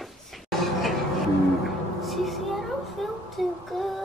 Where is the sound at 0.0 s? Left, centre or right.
Centre.